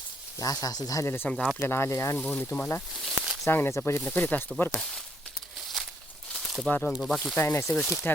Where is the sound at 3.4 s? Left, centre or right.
Left.